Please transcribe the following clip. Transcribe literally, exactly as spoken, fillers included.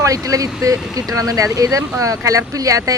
ക്വാളിറ്റിയുള്ള വിത്ത് കിട്ടണമെന്നുണ്ട്. അത് ഇത് കലർപ്പില്ലാത്ത.